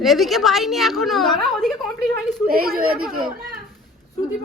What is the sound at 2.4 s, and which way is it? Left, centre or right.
Speech, right.